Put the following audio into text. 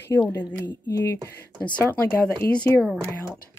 Appeal to you, then certainly go the easier route.